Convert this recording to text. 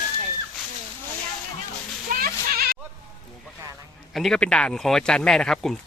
อันนี้ก็เป็นด่านของอาจารย์แม่นะครับ กลุ่ม